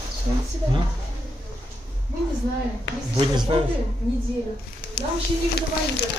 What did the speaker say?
До свидания. Мы не знаем. Мы Вы не знаете? Работаем неделю. Нам еще не выдавали.